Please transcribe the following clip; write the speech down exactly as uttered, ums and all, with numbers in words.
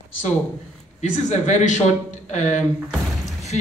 So this is a very short um,